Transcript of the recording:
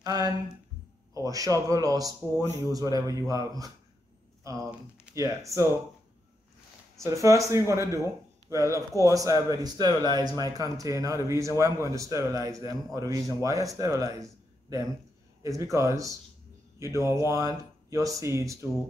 And or shovel or spoon, use whatever you have. So the first thing you're going to do, well, of course, I already sterilized my container. The reason why I'm going to sterilize them, or the reason why I sterilize them, is because you don't want your seeds to